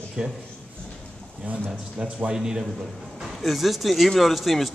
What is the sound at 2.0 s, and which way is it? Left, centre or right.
Speech, centre.